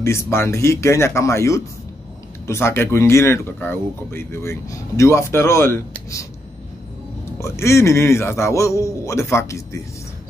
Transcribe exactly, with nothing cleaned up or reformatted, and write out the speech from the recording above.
Disband hii Kenya kama youth, tusake kwingine tukakaa huko, by the way. Juu after all, hii ni nini sasa? What, what the fuck is this?